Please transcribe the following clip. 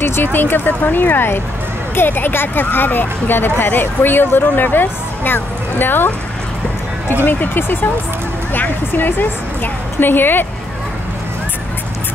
Did you think of the pony ride? Good, I got to pet it. You got to pet it? Were you a little nervous? No. No? Did you make the kissy sounds? Yeah. The kissy noises? Yeah. Can I hear it?